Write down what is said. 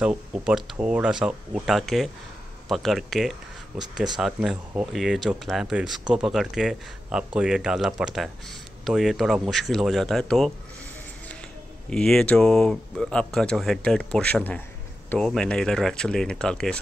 ऊपर थोड़ा सा उठा के पकड़ के उसके साथ में हो ये जो क्लैंप है इसको पकड़ के आपको ये डालना पड़ता है, तो ये थोड़ा मुश्किल हो जाता है। तो ये जो आपका जो हेडलाइट पोर्शन है तो मैंने इधर एक्चुअली निकाल के।